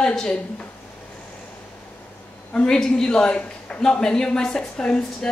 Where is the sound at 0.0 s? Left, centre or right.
Centre.